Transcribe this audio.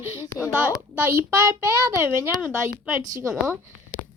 나 이빨 빼야 돼. 왜냐면 나 이빨 지금, 어?